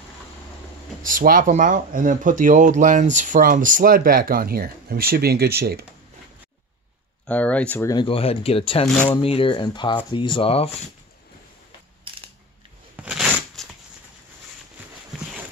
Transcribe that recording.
Swap them out and then put the old lens from the sled back on here, and we should be in good shape. All right, so we're gonna go ahead and get a 10 millimeter and pop these off.